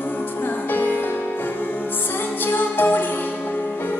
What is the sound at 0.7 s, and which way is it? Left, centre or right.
Music, left.